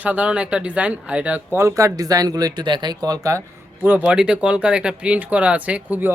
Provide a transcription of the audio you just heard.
সাধারণ একটা ডিজাইন। আর এটা কলকার ডিজাইনগুলো একটু দেখাই। কলকা পুরো বডিতে কলকার একটা প্রিন্ট করা আছে, খুবই।